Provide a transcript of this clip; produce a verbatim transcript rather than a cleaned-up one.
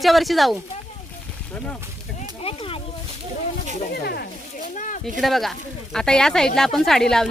पुढच्या वर्षी जाऊ. इकडे बघा, आता या साईडला आपण साडी लावली.